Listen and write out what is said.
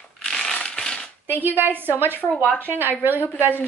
Thank you guys so much for watching. I really hope you guys